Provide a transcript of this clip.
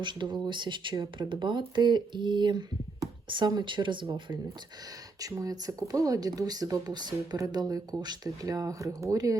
Довелося ще придбати і саме через вафельницю. Чому я це купила? Дідусь з бабусею передали кошти для Григорія.